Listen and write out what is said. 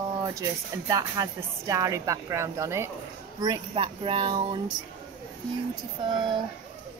Gorgeous, and that has the starry background on it. Brick background, beautiful.